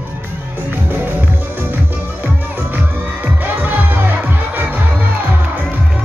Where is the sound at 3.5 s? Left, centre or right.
Right.